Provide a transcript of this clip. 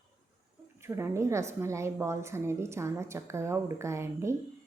చూడండి, రస్మలాయి బాల్స్ అనేది చాలా చక్కగా ఉడికాయండి.